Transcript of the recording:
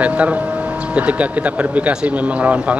Ketika kita verifikasi memang rawan pangan.